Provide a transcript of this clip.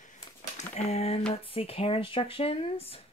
And let's see, care instructions.